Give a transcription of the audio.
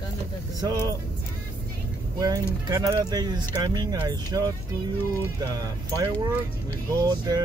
So when Canada Day is coming, I show to you the firework. We go there.